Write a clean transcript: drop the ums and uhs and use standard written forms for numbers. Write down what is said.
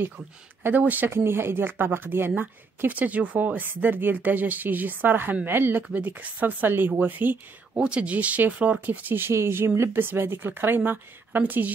لكم. هذا هو الشكل النهائي ديال الطبق ديالنا. كيف تشوفوا الصدر ديال الدجاج تيجي الصراحة معلك بهذيك الصلصه اللي هو فيه، وتجي الشيفلور كيف تيجي ملبس بهذيك الكريمة، راه ما تيجي.